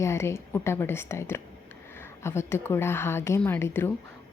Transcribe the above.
ಊಟ ಬಡಿಸ್ತಾಯಿದ್ರು. ಅವತ್ತು ಕೂಡ ಹಾಗೆ ಮಾಡಿದರು.